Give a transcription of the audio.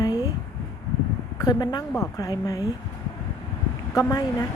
เคยมานั่งบอกใครไหม ก็ไม่นะ